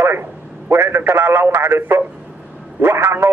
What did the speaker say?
Wixii dhintana Allah u naxariisto. Waxaa.